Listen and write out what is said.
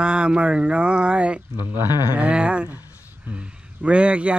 Mừng rồi. Mừng quá. Việc.